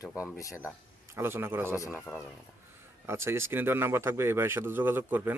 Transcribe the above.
একটু কম বেশি এটা আলোচনা করা যাবে। আলোচনা করা যাবে। আচ্ছা, স্ক্রিনে দেওয়ার নাম্বার থাকবে, এই ভাইয়ের সাথে যোগাযোগ করবেন।